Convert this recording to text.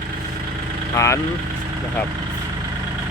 ฐานนะครับ